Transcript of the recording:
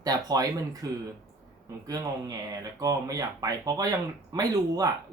แต่ point มันคือ หนูเกื้ององแงแล้วก็ไม่อยากไป เพราะก็ยังไม่รู้อะ